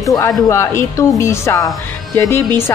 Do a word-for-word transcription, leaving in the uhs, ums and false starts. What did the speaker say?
A dua itu bisa. Jadi bisa.